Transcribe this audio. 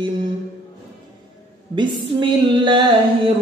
বিসমিল্লাহির।